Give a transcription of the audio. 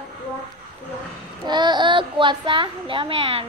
เออ เออ กวาดซะ เดี๋ยวแม่